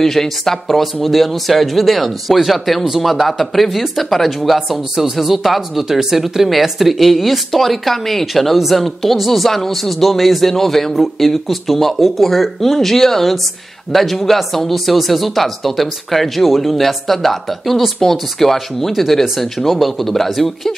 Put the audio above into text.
Gente, está próximo de anunciar dividendos, pois já temos uma data prevista para a divulgação dos seus resultados do terceiro trimestre e, historicamente, analisando todos os anúncios do mês de novembro, ele costuma ocorrer um dia antes da divulgação dos seus resultados. Então temos que ficar de olho nesta data. E um dos pontos que eu acho muito interessante no Banco do Brasil, que